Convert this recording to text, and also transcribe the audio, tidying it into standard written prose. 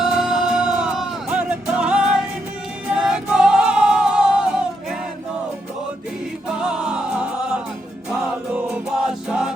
আর তাই নিয়ে গো কেন প্রতিবাদ? ভালোবাসা।